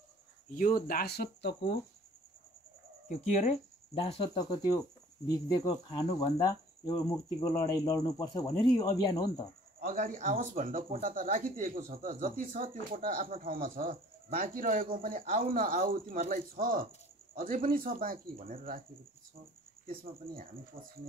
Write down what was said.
यो दासत्वको त्यो के अरे, दासत्वको त्यो भिख दिएको खानुभन्दा यो मुक्तिको लडाइँ लड्नुपर्छ भनेर यो अभियान हो नि त। अगाडि आओस् भनेर कोटा त राखिदिएको छ त, जति छ त्यो कोटा आफ्नो ठाउँमा छ, बाँकी रहेको पनि आऊ न आऊ तिमीहरूलाई छ, अझै पनि छ बाँकी भनेर राखेको छ। त्यसमा पनि हामी पछि नै।